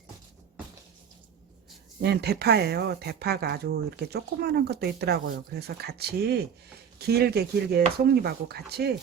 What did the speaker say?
얘는 대파예요. 대파가 아주 이렇게 조그마한 것도 있더라고요. 그래서 같이 길게 길게 속잎하고 같이.